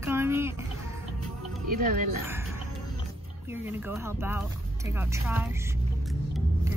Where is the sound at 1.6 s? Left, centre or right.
Right.